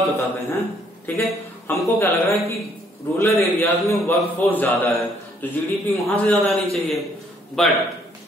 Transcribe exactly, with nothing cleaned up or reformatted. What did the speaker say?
बताते हैं, ठीक है। हमको क्या लग रहा है कि रूरल एरियाज में वर्कफोर्स ज्यादा है तो G D P वहां से ज्यादा आनी चाहिए, बट।